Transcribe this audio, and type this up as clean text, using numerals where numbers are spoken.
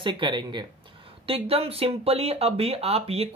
करेंगे। तो एकदम सिंपली अभी आप ये